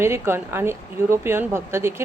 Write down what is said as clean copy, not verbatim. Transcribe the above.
American आणि European भक्त देखील.